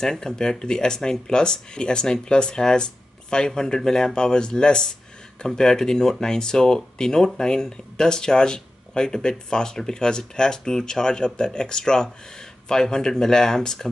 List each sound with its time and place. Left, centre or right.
0.0 s speech: centre